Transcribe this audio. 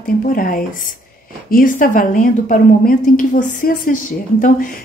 Atemporais. E está valendo para o momento em que você assistir. Então,